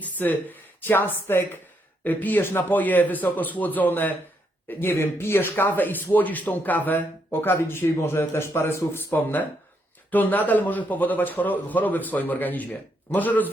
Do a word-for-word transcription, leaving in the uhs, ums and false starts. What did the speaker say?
Pizzy, ciastek, pijesz napoje wysoko słodzone, nie wiem, pijesz kawę i słodzisz tą kawę, o kawie dzisiaj może też parę słów wspomnę, to nadal możesz powodować choroby w swoim organizmie. Może rozwinąć